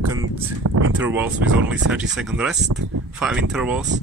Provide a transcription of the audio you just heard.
Intervals with only 30-second rest, 5 intervals.